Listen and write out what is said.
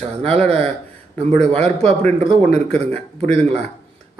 அதனால் நம்மளுடைய வளர்ப்பு அப்படின்றது ஒன்று இருக்குதுங்க. புரியுதுங்களா?